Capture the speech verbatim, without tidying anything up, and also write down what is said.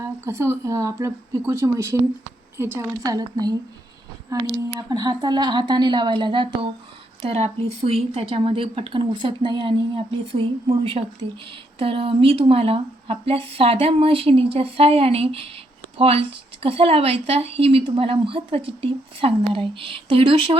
कसं आपलं पिकोची मशीन ह्याच्यावर चालत नाही आणि आपण हाताला हाताने लावायला जातो तर आपली सुई त्याच्यामध्ये पटकन घुसत नाही आणि आपली सुई मोडू शकते. तर मी तुम्हाला आपल्या साध्या मशिनीच्या साहाय्याने फॉल कसा लावायचा ही मी तुम्हाला महत्त्वाची टीप सांगणार आहे. तर व्हिडिओ शेवट.